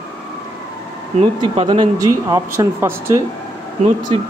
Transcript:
115 option first, 100.